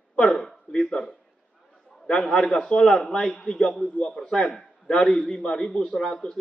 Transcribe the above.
per liter. Dan harga solar naik 32% dari 5.150